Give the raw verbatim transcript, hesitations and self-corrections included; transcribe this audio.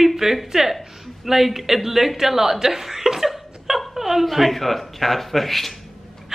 We booked it, like it looked a lot different online. We got catfished.